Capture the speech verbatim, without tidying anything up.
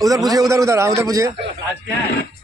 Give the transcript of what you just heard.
उधर पूछिए, उधर उधर, हाँ उधर पूछिए। आज क्या है?